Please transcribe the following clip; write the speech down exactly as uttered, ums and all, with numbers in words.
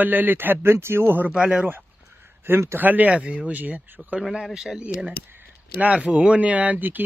ولا اللي تحب انت واهرب على روحك، فهمت؟ خليها في وجهي. شو ما نعرفش عليه، أنا نعرفه هوني عندي. كي.